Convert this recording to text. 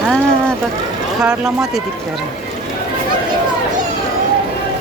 Ha bak, karlama dedikleri.